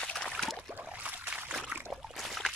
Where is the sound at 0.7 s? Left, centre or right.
Right.